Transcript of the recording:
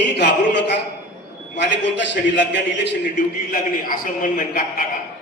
घाबरू नका. मला कोणता शनी लागल्या, इलेक्शन ड्युटी लागली असं मन म्हण टाका.